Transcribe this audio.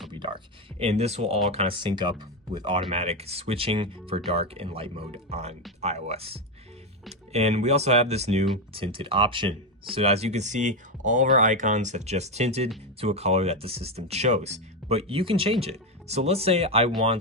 Will be dark. And this will all kind of sync up with automatic switching for dark and light mode on iOS. And we also have this new tinted option. So as you can see, all of our icons have just tinted to a color that the system chose, but you can change it. So let's say I want